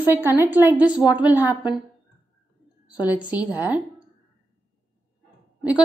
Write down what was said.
If I connect like this, what will happen? So let's see that. Because